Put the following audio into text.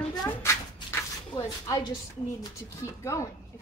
Was I just needed to keep going.